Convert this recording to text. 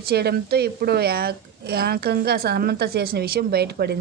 చేయడంతో ఇప్పుడు ఏకంగా సమంత చేసిన విషయం బయటపడింది.